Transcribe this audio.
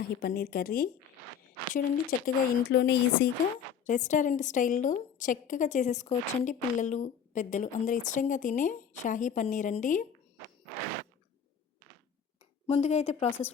Shahi paneer curry చూడండి, చక్కగా ఇంట్లోనే ఈజీగా రెస్టారెంట్ స్టైల్లో చక్కగా చేసేసుకోవచ్చండి. పిల్లలు పెద్దలు అందరూ ఇష్టంగా తినే షాహీ పన్నీర్ అండి. ముందుగా అయితే ప్రాసెస్.